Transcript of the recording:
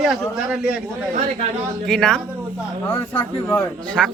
কি নাম? সাকিব ভাই।